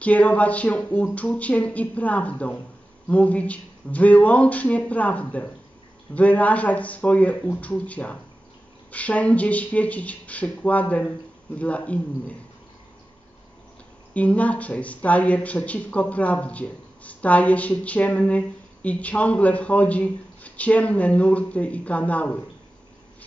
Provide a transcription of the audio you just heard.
Kierować się uczuciem i prawdą, mówić wyłącznie prawdę, wyrażać swoje uczucia, wszędzie świecić przykładem dla innych. Inaczej staje przeciwko prawdzie, staje się ciemny i ciągle wchodzi w ciemne nurty i kanały.